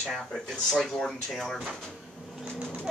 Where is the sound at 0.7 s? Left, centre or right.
Centre.